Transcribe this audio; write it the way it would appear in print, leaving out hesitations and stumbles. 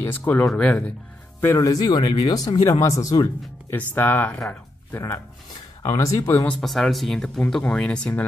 Es color verde. Pero les digo, en el video se mira más azul. Está raro, pero nada. Aún así podemos pasar al siguiente punto, como viene siendo.